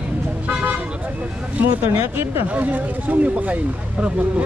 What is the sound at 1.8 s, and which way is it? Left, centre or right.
Speech, right.